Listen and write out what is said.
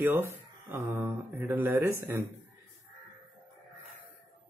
Of hidden layer is n.